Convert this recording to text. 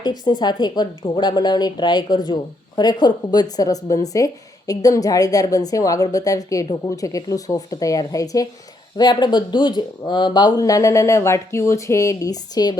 ટિપ્સની સાથે એકવાર ઢોકળા બનાવવાની ટ્રાય કરજો, ખરેખર ખૂબ જ સરસ બનશે, એકદમ જાળીદાર બનશે. હું આગળ બતાવીશ કે ઢોકળું છે કેટલું સોફ્ટ તૈયાર થાય છે. હવે આપણે બધું જ બાઉલ, નાના નાના વાટકીઓ છે, ડીશ છે.